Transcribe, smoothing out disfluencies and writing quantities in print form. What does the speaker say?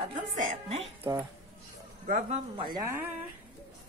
Tá dando certo, né? Tá. Agora vamos molhar.